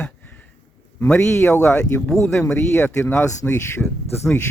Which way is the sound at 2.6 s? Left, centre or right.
Left.